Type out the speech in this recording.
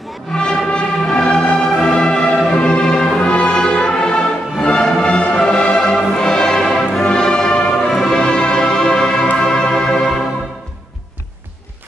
(no speech)